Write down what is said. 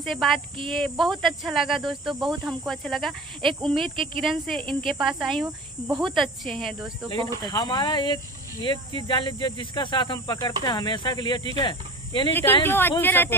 से बात किए, बहुत अच्छा लगा दोस्तों, बहुत हमको अच्छा लगा। एक उम्मीद के किरण से इनके पास आई हूँ, बहुत अच्छे हैं दोस्तों, बहुत अच्छे। हमारा एक चीज जान लीजिए, जिसका साथ हम पकड़ते हैं हमेशा के लिए, ठीक है, एनी टाइम जो अच्छे रहते।